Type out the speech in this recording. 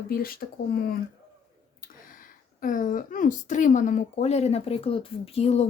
Більш такому ну, стриманому кольорі, наприклад, в білому.